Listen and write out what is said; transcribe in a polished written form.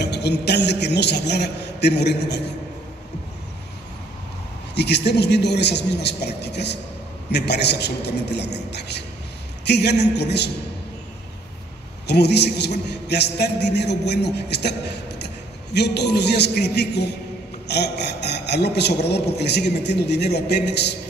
Con tal de que no se hablara de Moreno Valle. Y que estemos viendo ahora esas mismas prácticas, me parece absolutamente lamentable. ¿Qué ganan con eso? Como dice José Juan, gastar dinero bueno. Yo todos los días critico a López Obrador porque le sigue metiendo dinero a Pemex.